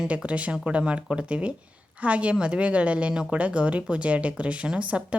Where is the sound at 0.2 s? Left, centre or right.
Right.